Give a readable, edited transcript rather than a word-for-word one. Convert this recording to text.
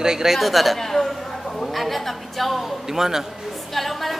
Gerai-gerai itu tak ada? Ada, tapi jauh. Di mana? Kalau malam.